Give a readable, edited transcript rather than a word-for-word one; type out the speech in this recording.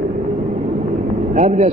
قبل.